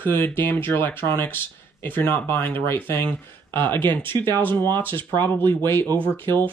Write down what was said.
Could damage your electronics if you're not buying the right thing. Again, 2,000 watts is probably way overkill.